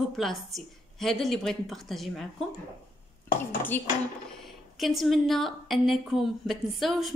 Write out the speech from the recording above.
بلاصتي. هذا اللي بغيت ن partager معكم. كيف قلت لكم، كنتمنى انكم ما تنساوش.